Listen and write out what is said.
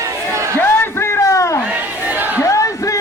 Jai Sriram, Jai Shri.